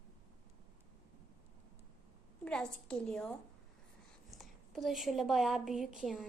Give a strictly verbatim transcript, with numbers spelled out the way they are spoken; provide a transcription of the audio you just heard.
Birazcık geliyor. Bu da şöyle bayağı büyük yani.